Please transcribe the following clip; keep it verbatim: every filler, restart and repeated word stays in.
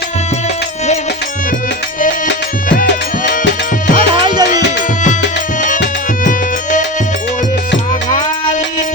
মেহমান হইতে। ওরে সাগালি।